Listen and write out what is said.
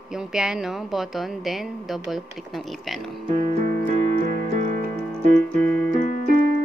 Yung piano button, then double click ng e-piano.